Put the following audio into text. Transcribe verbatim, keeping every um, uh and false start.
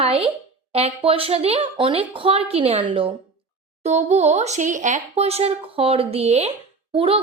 এক পয়সা দিয়ে অনেক খড় কিনে আনলো, তবুও সেই এক পয়সার খড় দিয়ে পুরো।